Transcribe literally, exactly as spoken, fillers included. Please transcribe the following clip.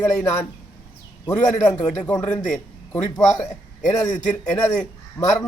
நான் முருகனிடம் கேட்டுக்கொண்டிருந்தேன். குறிப்பாக எனது திரு எனது மரண.